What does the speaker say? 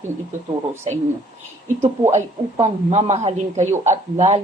Ituturo sa inyo. Ito po ay upang mamahalin kayo at lalo